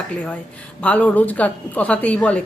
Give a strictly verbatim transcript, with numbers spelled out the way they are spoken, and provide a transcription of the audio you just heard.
থাকলে হয়, ভালো রোজগার, কথাতেই বলে।